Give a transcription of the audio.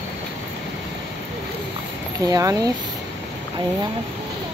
Kiani's. Ayan.